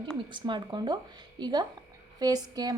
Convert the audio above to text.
Mix ಮಾಡಿಕೊಂಡು ಈಗ ಫೇಸ್ಗೆ.